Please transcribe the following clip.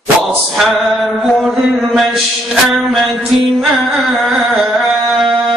وأصحاب المشأمة ما.